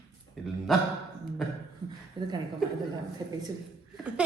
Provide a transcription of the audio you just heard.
Na. Etu kani kamai tu la thei pei sw.